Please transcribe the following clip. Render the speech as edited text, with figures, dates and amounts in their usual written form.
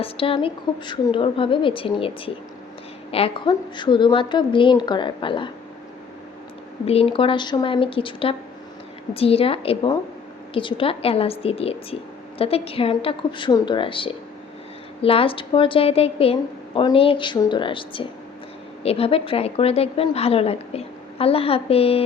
মাছটা আমি খুব সুন্দরভাবে বেছে নিয়েছি। এখন শুধুমাত্র ব্লেন্ড করার পালা। ব্লেন্ড করার সময় আমি কিছুটা জিরা এবং কিছুটা এলাচ দিয়ে দিয়েছি, যাতে ঘ্রাণটা খুব সুন্দর আসে। লাস্ট পর্যায়ে দেখবেন অনেক সুন্দর আসছে। এভাবে ট্রাই করে দেখবেন, ভালো লাগবে। আল্লাহ হাফেজ।